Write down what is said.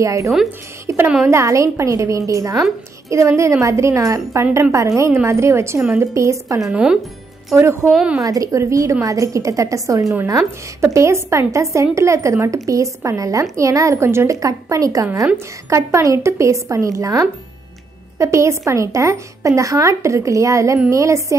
ஆகிடும். இப்போ நம்ம வந்து அலைன் பண்ணிட வேண்டியதான். இதை வந்து இந்த மாதிரி நான் பண்ணுறேன் பாருங்கள். இந்த மாதிரி வச்சு நம்ம வந்து பேஸ்ட் பண்ணணும். ஒரு ஹோம் மாதிரி, ஒரு வீடு மாதிரி கிட்டத்தட்ட சொல்லணுன்னா. இப்போ பேஸ்ட் பண்ணிட்டேன். சென்டரில் இருக்கிறது மட்டும் பேஸ்ட் பண்ணலை, ஏன்னா அது கொஞ்சோண்டு கட் பண்ணிக்கோங்க. கட் பண்ணிவிட்டு பேஸ்ட் பண்ணிடலாம். இப்போ பேஸ்ட் பண்ணிட்டேன். இப்போ இந்த ஹார்ட் இருக்கு இல்லையா, அதில் மேலே